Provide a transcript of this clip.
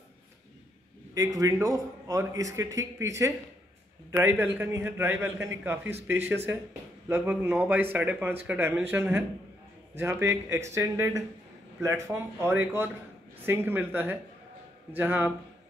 एक विंडो और इसके ठीक पीछे ड्राई बैल्कनी है। ड्राई बैल्कनी काफ़ी स्पेशियस है, लगभग 9 बाई 5.5 का डायमेंशन है, जहाँ पे एक एक्सटेंडेड प्लेटफॉर्म और एक और सिंक मिलता है, जहाँ आप।